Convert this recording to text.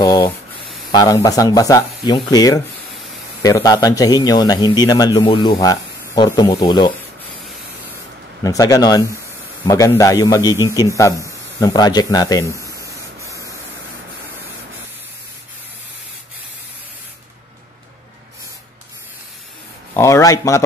So, parang basang-basa yung clear, pero tatansyahin nyo na hindi naman lumuluha or tumutulo. Nang sa ganon, maganda yung magiging kintab ng project natin. Alright mga